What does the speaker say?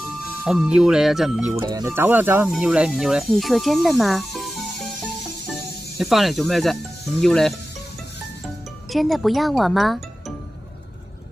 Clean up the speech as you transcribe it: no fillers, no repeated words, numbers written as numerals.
我唔要你啊！真係唔要你啊！你走啦走啦，唔要你唔要你。你說真的嗎？你翻嚟做咩啫？唔要你。真的不要我嗎？